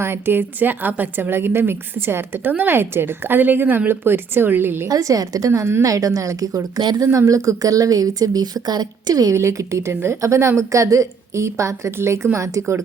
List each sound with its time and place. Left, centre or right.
0.0 s a woman's voice: right
4.9 s speech: right
5.5 s speech: right
6.7 s speech: right
7.0 s speech: right
9.3 s a woman's voice: right